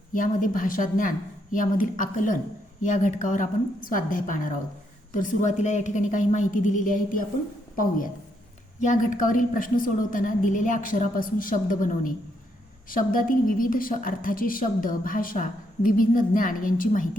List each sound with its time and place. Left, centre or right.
0.1 s a woman's voice: left